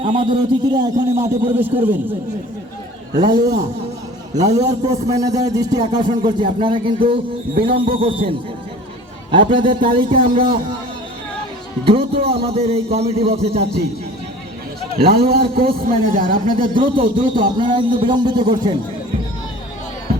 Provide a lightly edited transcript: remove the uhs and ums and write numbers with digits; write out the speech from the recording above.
আমাদের অতিথিরা এখনই মাঠে প্রবেশ করবেন। লালুয়ার কোচ ম্যানেজারের দৃষ্টি আকর্ষণ করছি, আপনারা কিন্তু বিলম্ব করছেন। আপনাদের তালিকা আমরা দ্রুত আমাদের এই কমিটি বক্সে চাচ্ছি। লালুয়ার কোচ ম্যানেজার, আপনাদের দ্রুত দ্রুত, আপনারা কিন্তু বিলম্বিত করছেন।